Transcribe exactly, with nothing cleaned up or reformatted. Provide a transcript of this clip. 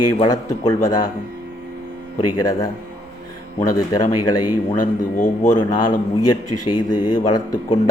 வளர்த்து கொள்வதாகும். புரிகிறதா? உனது திறமைகளை உணர்ந்து ஒவ்வொரு நாளும் முயற்சி செய்து வளர்த்து கொண்டால்.